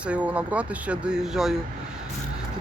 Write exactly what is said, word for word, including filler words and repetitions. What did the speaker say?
Його набрати, ще доїжджаю.